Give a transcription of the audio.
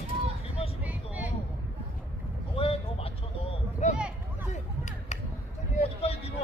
개만 씹었어. 너해, 너 맞춰, 너. 어디까지 뒤로.